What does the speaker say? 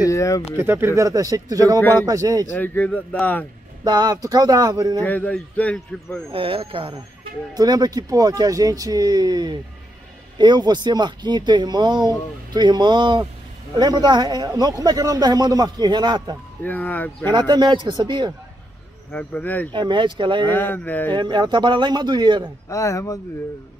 Que teu apelido era até Sheik, que tu jogava bola com a gente. É, da árvore. Da árvore, tu caiu da árvore, né? É, cara. Tu lembra que, pô, que a gente... Eu, você, Marquinhos, teu irmão, tua irmã. Lembra da... Não, como é que era o nome da irmã do Marquinhos? Renata? Renata. Renata é médica, sabia? Renata é médica? É médica, ela trabalha lá em Madureira. Ah, é Madureira.